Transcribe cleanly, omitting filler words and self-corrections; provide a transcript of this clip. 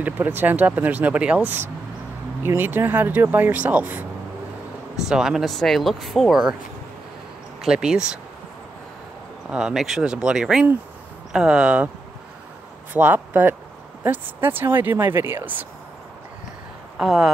To put a tent up and there's nobody else, you need to know how to do it by yourself. So I'm going to say look for clippies. Make sure there's a bloody rain flop, but that's how I do my videos.